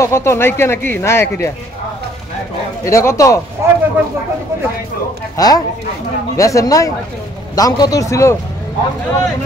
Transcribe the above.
কত নাইকা নাকি না এক? এটা কত? হ্যাঁ, বেচেন নাই? দাম কত ছিল?